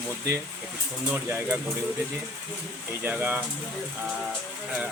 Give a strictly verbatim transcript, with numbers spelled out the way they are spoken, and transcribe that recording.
মধ্যে একটি সুন্দর জায়গা গড়ে উঠেছে। এই জায়গা আহ,